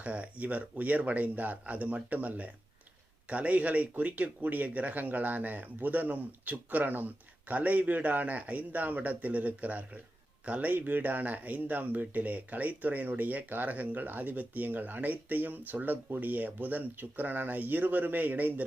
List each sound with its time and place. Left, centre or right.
0.0 s speech: right